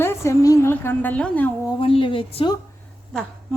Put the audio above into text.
ചെമ്മീൻ നിങ്ങൾ കണ്ടല്ലോ, ഞാൻ ഓവനിൽ വെച്ചു. ഇതാ.